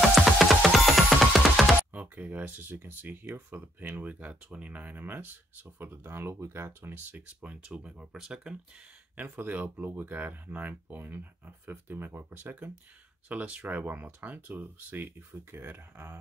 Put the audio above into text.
Okay guys, as you can see here, for the ping we got 29 ms. So for the download we got 26.2 megabytes per second, and for the upload we got 9.50 megabytes per second. So let's try one more time to see if we get